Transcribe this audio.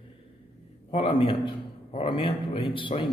Rolamento. Rolamento a gente só